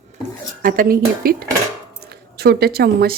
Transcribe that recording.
आता मी हे पीठ छोट्या चम्मच.